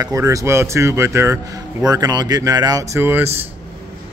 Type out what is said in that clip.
Order as well too, but they're working on getting that out to us.